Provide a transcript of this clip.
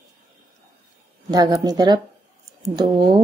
धागा अपनी तरफ, 2।